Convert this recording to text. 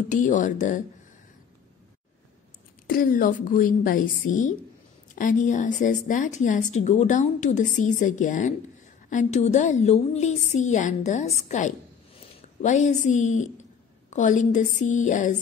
Or the thrill of going by sea. And he says that he has to go down to the seas again and to the lonely sea and the sky. Why is he calling the sea as